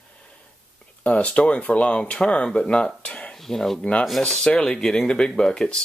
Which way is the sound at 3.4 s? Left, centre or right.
Centre.